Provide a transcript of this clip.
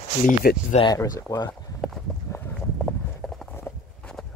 Leave it there, as it were.